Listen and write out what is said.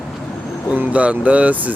Bundan da siz.